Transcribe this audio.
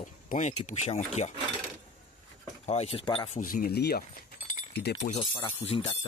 Põe aqui pro chão aqui, ó. Ó, esses parafusinhos ali, ó. E depois os parafusinhos da